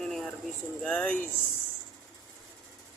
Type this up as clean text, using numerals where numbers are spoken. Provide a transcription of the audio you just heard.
Ini harbison, guys.